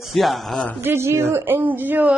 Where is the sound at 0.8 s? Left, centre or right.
Right.